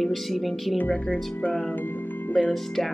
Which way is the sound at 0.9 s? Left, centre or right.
Left.